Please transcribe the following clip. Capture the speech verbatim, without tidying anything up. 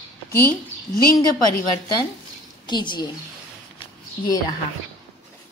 कि लिंग परिवर्तन कीजिए। ये रहा।